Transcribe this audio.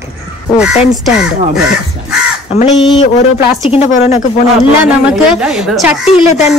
ഓ, pen stand. നമ്മൾ ഈ ഓരോ പ്ലാസ്റ്റിക്കിന്റെ പുറമൊക്കെ പോണ എല്ലാം നമുക്ക് ചട്ടിയിൽ തന്നെ.